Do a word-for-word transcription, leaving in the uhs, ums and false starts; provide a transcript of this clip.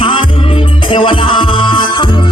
เทวดาทั้ง